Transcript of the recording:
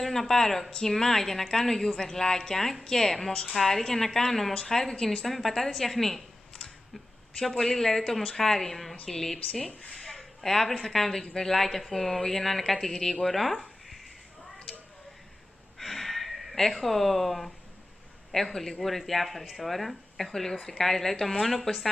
Θέλω να πάρω κιμά για να κάνω γιουβερλάκια και μοσχάρι για να κάνω μοσχάρι κοκκινιστό με πατάτες γιαχνί. Πιο πολύ δηλαδή το μοσχάρι μου έχει λείψει. Αύριο θα κάνω το γιουβερλάκι αφού για να είναι κάτι γρήγορο. Έχω λιγούρες διάφορες τώρα. Έχω λίγο φρικάρι, δηλαδή το μόνο που αισθάνομαι.